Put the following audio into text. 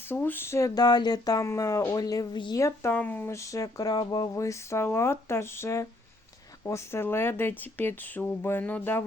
Суші, далі там олів'є, там ще крабовий салат та ще оселедець під шубою. Ну, давай.